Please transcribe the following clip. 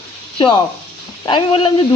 Chop. আমি বললাম যে।